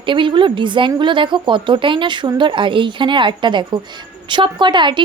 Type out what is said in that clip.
টেবিলগুলো ডিজাইনগুলো দেখো কতটাই না সুন্দর। আর এইখানের আর্টটা দেখো, সব কটা আর্টই।